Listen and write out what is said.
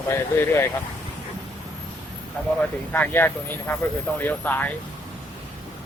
ไปเรื่อยๆครับ แล้วพอมาถึงทางแยกตรงนี้นะครับ ก็คือต้องเลี้ยวซ้าย